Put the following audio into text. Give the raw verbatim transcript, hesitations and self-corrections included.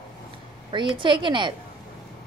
Where are you taking it?